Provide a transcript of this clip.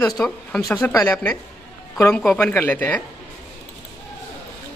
दोस्तों, हम सबसे पहले अपने क्रोम को ओपन कर लेते हैं।